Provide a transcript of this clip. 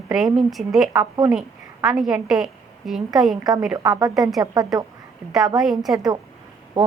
ప్రేమించిందే అప్పుని అని అంటే ఇంకా ఇంకా మీరు అబద్ధం చెప్పొద్దు, దబాయించద్దు. ఓ.